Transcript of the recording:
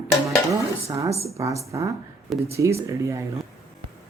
Tomato sauce pasta with cheese ready ஆயிரும்.